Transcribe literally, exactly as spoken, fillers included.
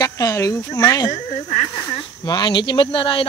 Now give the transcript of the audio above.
Cắt được máy. Mà ai nghĩ chứ mít nó đây.